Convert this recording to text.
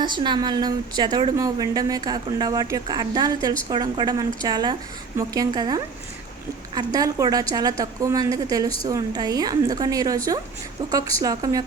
సహస్రనామాలను చదవడము, వినడమే కాకుండా వాటి యొక్క అర్థాలు తెలుసుకోవడం కూడా మనకు చాలా ముఖ్యం కదా. అర్థాలు కూడా చాలా తక్కువ మందికి తెలుస్తూ ఉంటాయి. అందుకని ఈరోజు ఒక్కొక్క శ్లోకం యొక్క